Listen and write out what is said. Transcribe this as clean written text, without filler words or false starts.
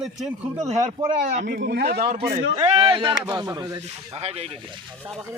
Chain খুলতে হওয়ার পরে আপনি মুহূর্তে যাওয়ার পরে।